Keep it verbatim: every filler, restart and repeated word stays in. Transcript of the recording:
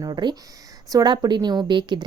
ನೋಡಿರಿ. ಸೋಡಾ ಪುಡಿ ನೀವು ಬೇಕಿದ್ದರೆ.